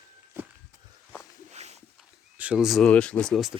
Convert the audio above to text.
Ще залишилась ось.